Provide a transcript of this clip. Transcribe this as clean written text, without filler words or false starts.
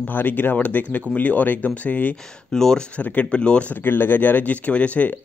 भारी गिरावट देखने को मिली और एकदम से ही लोअर सर्किट पे लोअर सर्किट लगाया जा रहा है, जिसकी वजह से।